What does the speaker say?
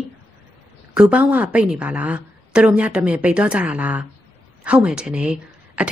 ဂူပေါင်းကပိတ်နေပါလား။သူတို့များတမင်ပိတ်သွားကြတာလား။ဟုတ်မယ်ထင်တယ်။